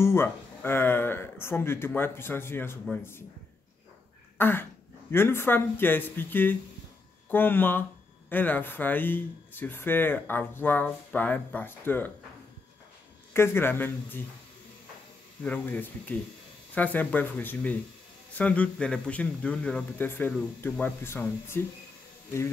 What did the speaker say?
Forme de témoignage puissant sur un ici. Ah, il y a une femme qui a expliqué comment elle a failli se faire avoir par un pasteur. Qu'est-ce qu'elle a même dit? Nous allons vous expliquer. Ça, c'est un bref résumé. Sans doute, dans les prochaines vidéos, nous allons peut-être faire le témoignage puissant entier. Et